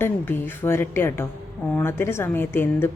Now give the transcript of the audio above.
Beef വരട്ടി കേട്ടോ. ഓണത്തിന് സമയത്ത് എന്ത്